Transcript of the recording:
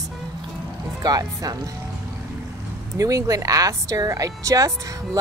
We've got some New England aster. I just